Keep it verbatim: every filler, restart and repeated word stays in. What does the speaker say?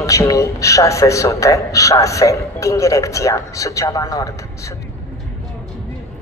Cinci mii șase sute șase din direcția Suceava Nord.